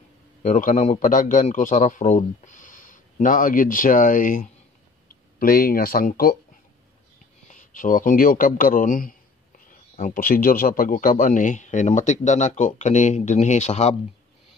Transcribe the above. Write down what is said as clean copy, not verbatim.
Pero kanang magpadagan ko sa rough road, naa gyud siya play nga sangko. So akong giukab karon, ang procedure sa pag-ukab ani kay namatikdan nako kani dinhi sa hub.